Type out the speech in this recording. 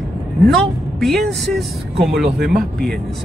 No pienses como los demás piensan.